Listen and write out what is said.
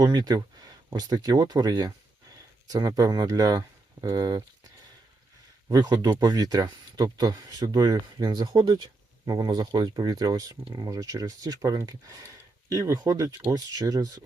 Помітив, ось такі отвори є. Це, напевно, для виходу повітря. Тобто сюди він заходить, ну, воно заходить повітря ось, може, через ці шпаринки, і виходить ось через.